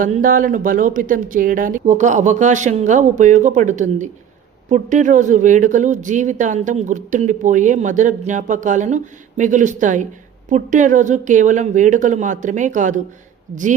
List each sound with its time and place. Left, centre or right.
0.0 s speech: right